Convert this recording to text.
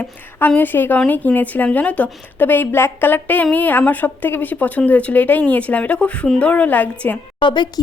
আমিও সেই কারণেই কিনেছিলাম জানো তো। তবে এই ব্ল্যাক কালারটাই আমার সব থেকে বেশি পছন্দ হয়েছিলো, এটাই নিয়েছিলাম। এটা খুব সুন্দরও লাগছে। তবে কি।